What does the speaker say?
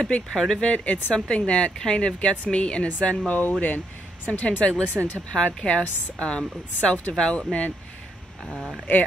A big part of it. It's something that kind of gets me in a Zen mode, and sometimes I listen to podcasts, self-development.